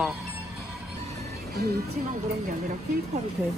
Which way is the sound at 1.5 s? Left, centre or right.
Right.